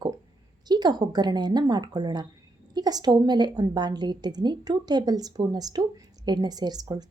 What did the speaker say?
ಈಗ ಒಗ್ಗರಣೆಯನ್ನು ಮಾಡ್ಕೊಳ್ಳೋಣ. ಈಗ ಸ್ಟವ್ ಮೇಲೆ ಒಂದು ಬಾಣಲಿ ಇಟ್ಟಿದ್ದೀನಿ. 2 ಟೇಬಲ್ ಸ್ಪೂನಷ್ಟು ಎಣ್ಣೆ ಸೇರಿಸ್ಕೊಳ್ತಾ.